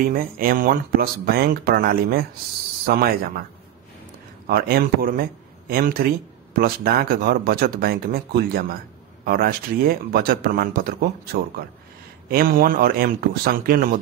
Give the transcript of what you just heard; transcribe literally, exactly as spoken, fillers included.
में M one plus bank प्रणाली में समय जमा और एम फोर में M three plus डाकघर बचत बैंक में कुल जमा और राष्ट्रीय बचत प्रमाण पत्र को छोड़कर। एम वन और एम टू संकीर्ण मुद्रा।